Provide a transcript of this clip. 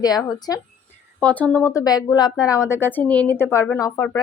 দেওয়া হচ্ছে। পছন্দ মতো ব্যাগগুলো আপনারা আমাদের কাছে নিয়ে নিতে পারবেন অফার।